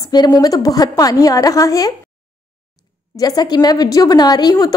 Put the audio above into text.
मेरे मुंह में तो बहुत पानी आ रहा है। जैसा कि मैं वीडियो बना रही हूँ तो।